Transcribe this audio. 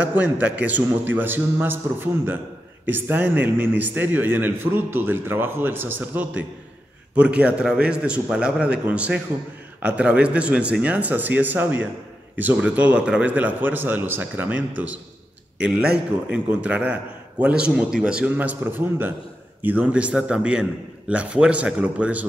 Da cuenta que su motivación más profunda está en el ministerio y en el fruto del trabajo del sacerdote, porque a través de su palabra de consejo, a través de su enseñanza, si es sabia, y sobre todo a través de la fuerza de los sacramentos, el laico encontrará cuál es su motivación más profunda y dónde está también la fuerza que lo puede sostener.